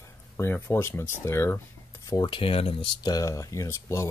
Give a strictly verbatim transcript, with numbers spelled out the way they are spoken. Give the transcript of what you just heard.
reinforcements there, the four ten and the uh, units below.